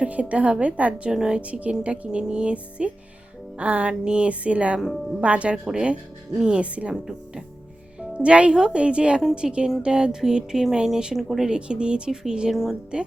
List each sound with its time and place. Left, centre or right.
0.0 s music: right
1.1 s speech: centre
1.4 s music: right
8.1 s music: right
9.8 s speech: centre